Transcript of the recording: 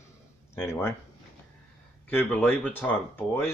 Anyway, Cuba Libre time, boys.